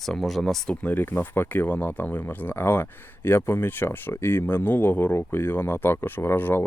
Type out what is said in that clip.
Може, наступний рік навпаки вона там вимерзне. Але я помічав, що і минулого року і вона також вражала.